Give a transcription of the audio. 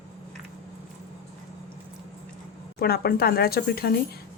पण आपण तांदळाच्या पिठाने.